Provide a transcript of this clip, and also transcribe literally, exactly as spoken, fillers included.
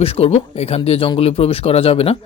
প্রবেশ করব, এখান দিয়ে জঙ্গলে প্রবেশ করা যাবে না।